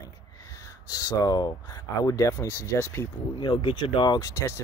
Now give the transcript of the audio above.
So I would definitely suggest people, you know, get your dogs tested.